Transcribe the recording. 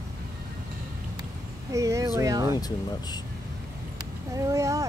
Hey, there we are. In too much. There we are.